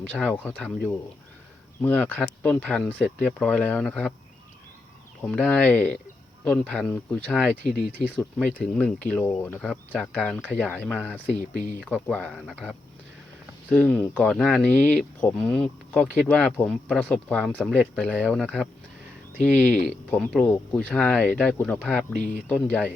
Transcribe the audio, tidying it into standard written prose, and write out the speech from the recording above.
เช่าเขาทำอยู่ เมื่อคัดต้นพันธุ์เสร็จเรียบร้อยแล้วนะครับ ผมได้ต้นพันธุ์กุยช่ายที่ดีที่สุดไม่ถึง 1 กิโลนะครับ จากการขยายมา 4 ปีกว่าๆนะครับ ซึ่งก่อนหน้านี้ผมก็คิดว่าผมประสบความสำเร็จไปแล้วนะครับ ที่ผมปลูกกุยช่ายได้คุณภาพดีต้นใหญ่